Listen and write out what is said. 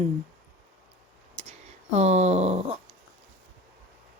어,